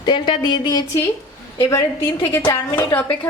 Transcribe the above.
তেলটা দিয়ে দিয়েছি। এবারে 3 থেকে 4 মিনিট অপেক্ষা।